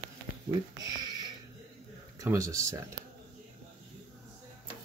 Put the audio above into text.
which come as a set.